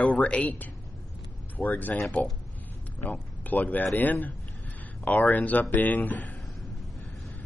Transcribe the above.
Over 8, for example. Well, plug that in. R ends up being